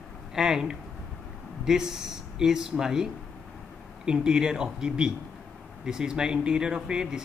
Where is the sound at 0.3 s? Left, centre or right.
Centre.